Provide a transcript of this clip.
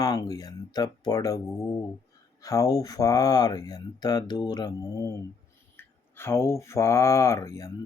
ఎంత పొడవు? How far? ఎంత దూరము? How far?